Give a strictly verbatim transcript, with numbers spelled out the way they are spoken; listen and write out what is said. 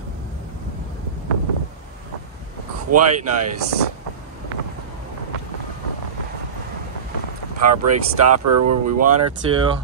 Quite nice. Power brake stopper where we want her to.